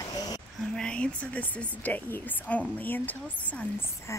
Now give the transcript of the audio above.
Alright, so this is day use only until sunset.